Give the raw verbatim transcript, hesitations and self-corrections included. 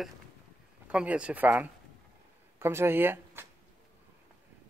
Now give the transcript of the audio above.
Kom her til faren. Kom så her.